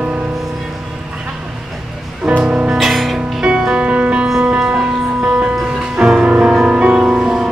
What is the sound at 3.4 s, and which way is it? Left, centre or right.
Music, centre.